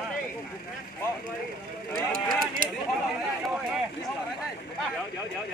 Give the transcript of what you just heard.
เดี๋ยว